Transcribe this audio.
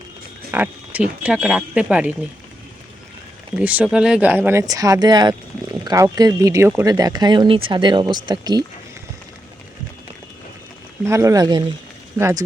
আর ঠিকঠাক রাখতে পারিনি। গ্রীষ্মকালে মানে ছাদে আর কাউকে ভিডিও করে দেখায়ও নি ছাদের অবস্থা কি, ভালো লাগেনি গাছ।